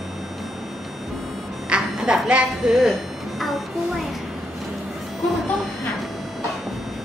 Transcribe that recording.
อ่ะอันดับแรกคือ เอากล้วยค่ะ กล้วยมันต้องหั่น